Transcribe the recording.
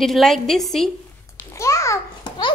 Did you like this? See? Yeah.